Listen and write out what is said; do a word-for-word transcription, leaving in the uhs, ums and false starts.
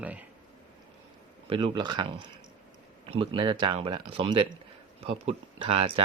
หน่อย เป็นรูประฆัง หมึกน่าจะจางไปแล้ว สมเด็จพระพุทธาจารย์